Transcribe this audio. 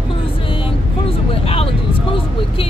Cruising, cruising with allergies, cruising with kids.